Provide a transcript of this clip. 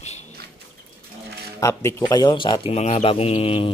Update ko kayo sa ating mga bagong